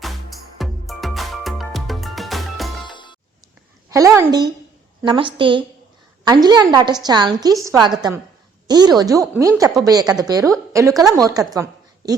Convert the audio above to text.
Hello అండి, నమస్తే. అంజలి and daughters ఛానల్కి స్వాగతం. ఈరోజు మేము చెప్పబోయే కథ పేరు ఎలుకల మూర్ఖత్వం. ఈ